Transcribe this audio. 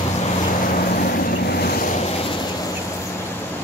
(no speech)